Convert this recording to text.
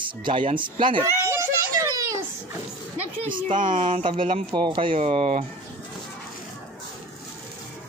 Giants Planet. Neptune Uranus. Neptune. Stand, tabla lang po kayo.